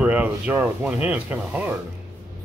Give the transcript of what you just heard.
Out of the jar with one hand is kind of hard.